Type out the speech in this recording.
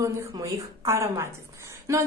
Моїх ароматів. Ну а